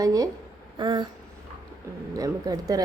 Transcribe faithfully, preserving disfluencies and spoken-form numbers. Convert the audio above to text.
ആ. നമുക്ക് അടുത്ത.